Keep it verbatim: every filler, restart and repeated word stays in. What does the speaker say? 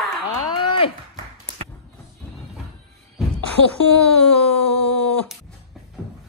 Ay! Oh!